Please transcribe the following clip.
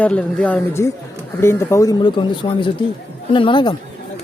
இருந்து ஆரம்பித்து அப்படியே இந்த பகுதி முழுக்க வந்து சுவாமி சுற்றி. அண்ணன் வணக்கம்.